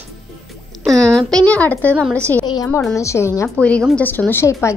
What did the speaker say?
പിന്നെ അടുത്തത് നമ്മൾ ചെയ്യാൻ പോകണമെന്ന് വെച്ച് കഴിഞ്ഞാൽ പുരികം ജസ്റ്റ് ഒന്ന് ഷേപ്പാക്കി.